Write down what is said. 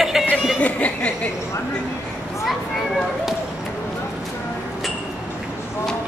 Is that for me?